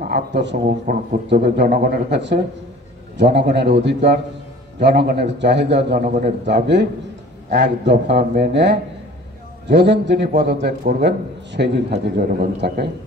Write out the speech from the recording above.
আত্মসমর্পণ করতে হবে জনগণের কাছে। জনগণের অধিকার, জনগণের চাহিদা, জনগণের দাবি এক দফা মেনে যেদিন তিনি পদত্যাগ করবেন সেদিন হয়তো জনগণ তাকে।